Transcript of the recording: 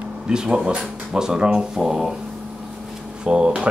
This wok was around for quite